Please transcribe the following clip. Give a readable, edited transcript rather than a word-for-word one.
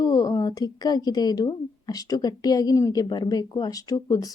ಥಿಕ್ಕಾಗಿದೆ ಇದು, ಅಷ್ಟು ಗಟ್ಟಿಯಾಗಿ ನಿಮಗೆ ಬರಬೇಕು, ಅಷ್ಟು.